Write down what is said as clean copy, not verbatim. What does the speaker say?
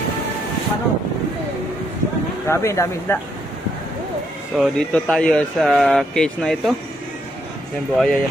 Ano? Grabe, ang dami isda. So dito tayo sa cage na ito. Yan, buhaya yan.